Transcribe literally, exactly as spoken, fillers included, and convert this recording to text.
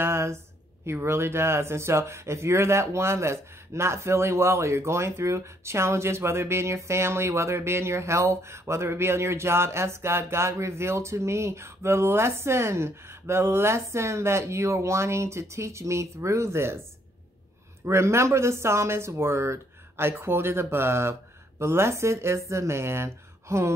Does. He really does. And so if you're that one that's not feeling well, or you're going through challenges, whether it be in your family, whether it be in your health, whether it be on your job, ask God, God, reveal to me the lesson, the lesson that you are wanting to teach me through this. Remember the psalmist's word I quoted above, blessed is the man whom